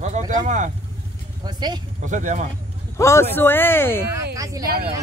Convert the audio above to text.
¿Cómo te llamas? José. José te llama. Josué. Ah, casi le.